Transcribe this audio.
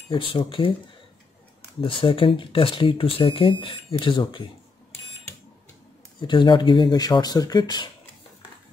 It's okay. The second test lead to second, it is okay. It is not giving a short circuit.